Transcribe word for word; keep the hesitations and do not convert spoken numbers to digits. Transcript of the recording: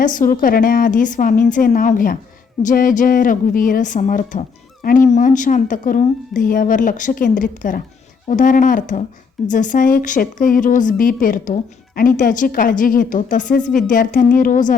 सुरू करण्याआधी स्वामींचे नाव घ्या, जय जय रघुवीर समर्थ, आणि मन शांत करून ध्येयावर लक्ष केंद्रित करा. उदाहरणार्थ, जसा एक शेतकरी रोज बी पेरतो आणि त्याची काळजी घेतो, तसेच विद्यार्थ्यांनी रोज.